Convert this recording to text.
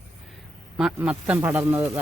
മത്തൻ പടർന്നത്.